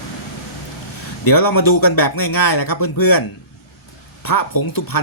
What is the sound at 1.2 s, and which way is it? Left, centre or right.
Speech, left.